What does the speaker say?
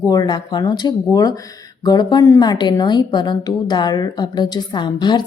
ગોળ નાખવાનો છે. ગોળ ગળપણ માટે નહીં, પરંતુ દાળ આપણો જે સાંભાર.